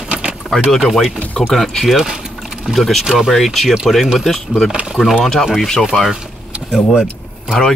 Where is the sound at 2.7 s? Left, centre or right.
Centre.